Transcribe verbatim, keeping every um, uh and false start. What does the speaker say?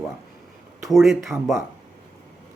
थोडे थांबा.